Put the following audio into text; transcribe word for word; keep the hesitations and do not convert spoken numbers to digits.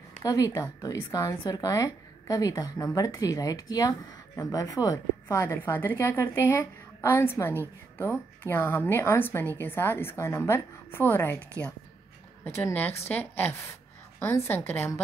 कविता। तो इसका आंसर कहाँ है? कविता। Number three right किया। Number four, father. Father क्या करते हैं? Earns money. तो यहाँ हमने अर्न्स मनी के साथ इसका number four right किया। बच्चों, नेक्स्ट है एफ, अनस्क्रैम्बल।